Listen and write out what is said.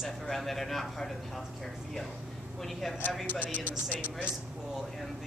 Stuff around that are not part of the healthcare field. When you have everybody in the same risk pool and